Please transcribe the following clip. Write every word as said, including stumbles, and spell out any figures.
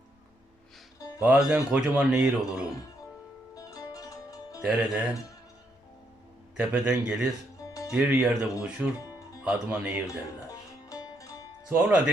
Bazen kocaman nehir olurum. Dereden, tepeden gelir, bir yerde buluşur, adıma nehir derler. Sonra.